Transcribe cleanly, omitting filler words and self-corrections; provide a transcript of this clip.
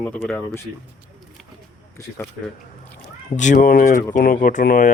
উন্নত করে আরও বেশি কৃষিখাতকে। জীবনের কোনো ঘটনায়।